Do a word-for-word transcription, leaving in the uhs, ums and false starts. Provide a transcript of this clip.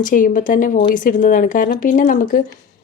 ചെയ്യുമ്പോൾ തന്നെ വോയിസ് ഇടുന്നതാണ്. കാരണം പിന്നെ നമുക്ക്.